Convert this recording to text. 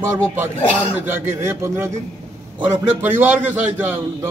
बार वो पाकिस्तान में जाके रहे 15 दिन और अपने परिवार के साथ।